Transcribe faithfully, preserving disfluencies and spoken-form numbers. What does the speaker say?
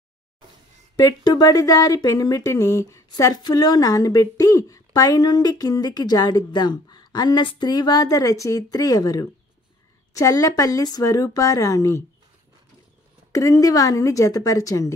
పెట్టుబడిదారి పెనిమిటిని సర్ఫులో నానబెట్టి పైనుండి కిందికి జాడిద్దాం అన్న స్త్రీవాద రచయిత్రి ఎవరు? చల్లపల్లి స్వరూపారాణి. క్రింది వానిని జతపరచండి.